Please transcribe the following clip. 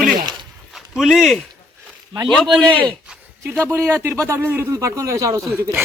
పులి పులి చిరుతపులి తిరుపతి అడవిలో తిరుగుతుంది, పట్టుకొని కలిసి ఆడ వస్తుంది చూపిరా.